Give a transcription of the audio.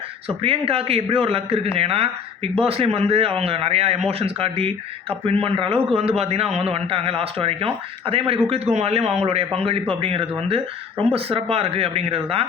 So பிரியங்காவுக்கு எப்படியோ ஒரு luck இருக்குங்க. ஏன்னா பிக் பாஸ்லேயும் வந்து அவங்க நிறையா எமோஷன்ஸ் காட்டி கப் வின் பண்ணுற அளவுக்கு வந்து பார்த்திங்கன்னா அவங்க வந்து வந்துட்டாங்க லாஸ்ட் வரைக்கும். அதே மாதிரி குக் வித் கோமாளிலையும் அவங்களுடைய பங்களிப்பு அப்படிங்கிறது வந்து ரொம்ப சிறப்பாக இருக்குது அப்படிங்கிறது தான்.